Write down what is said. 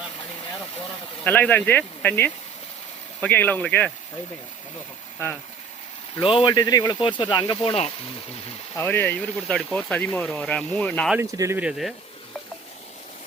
நல்லா இருக்குதா இருந்துச்சு தண்ணி? ஓகேங்களா உங்களுக்கு? ரைட்டுங்க, சந்தோஷம். ஆ, லோ வோல்டேஜில் இவ்வளோ ஃபோர்ஸ் வருது. அங்கே போனோம். அவர் இவர் கொடுத்த அப்படி ஃபோர்ஸ் அதிகமாக வரும். ஒரு 3-4 இன்ச் டெலிவரி அது.